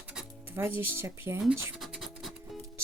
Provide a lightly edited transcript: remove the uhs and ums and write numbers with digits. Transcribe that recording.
25.